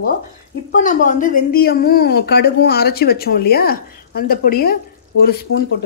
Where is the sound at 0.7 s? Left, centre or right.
Left.